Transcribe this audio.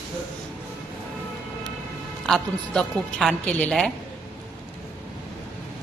आतून सुद्धा खूप छान केलेलं आहे.